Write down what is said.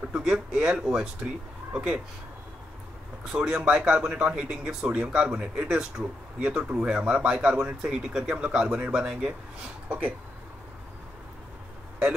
To give AlOH3. Okay, sodium bicarbonate on heating give sodium carbonate, it is true, ये तो true है हमारा, bicarbonate से heating करके हम लोग कार्बोनेट बनाएंगे। ओके।